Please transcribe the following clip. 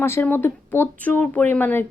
মাসের মধ্যে প্রচুর পরিমাণে।